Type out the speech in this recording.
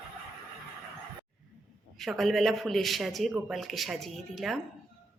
সকালবেলা ফুলের সাজে গোপালকে সাজিয়ে দিলাম।